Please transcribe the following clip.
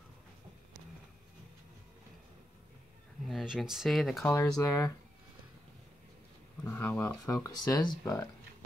And as you can see, the colors there. I don't know how well it focuses, but.